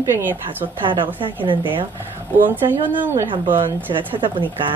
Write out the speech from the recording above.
병에 다 좋다라고 생각했는데요. 우엉차 효능을 한번 제가 찾아보니까.